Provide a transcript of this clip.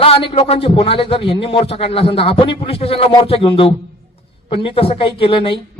अनेक लोकांचे फोन आले, जर यांनी मोर्चा काढला असेल तर आपणही पोलीस स्टेशनला मोर्चा घेऊन जाऊ. पण मी तसं काही केलं नाही.